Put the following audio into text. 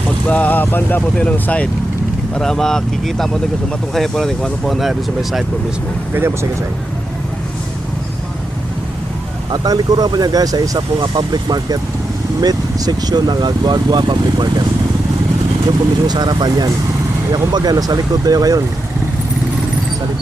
Magbabanda po tayo ng side para makikita po natin, guys, matunghayan po natin kung ano po na doon sa may side po mismo. Ganyan po siya, guys. At ang likuran po niya, guys, ay isa pong public market, meat section ng Guagua Public Market. Yung po mismo sa harapan yan. Kaya kumbaga nasa likod tayo ngayon. Sa likod.